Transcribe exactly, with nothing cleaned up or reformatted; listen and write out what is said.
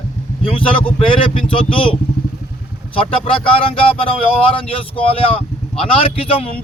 హింసలకు ప్రేరేపించొద్దు. చట్ట ప్రకారంగా మనం వ్యవహారం చేసుకోవాలి. అనార్కిజం.